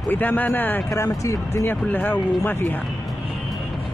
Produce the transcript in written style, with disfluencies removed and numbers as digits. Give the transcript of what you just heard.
وإذا ما أنا كرامتي بالدنيا كلها وما فيها.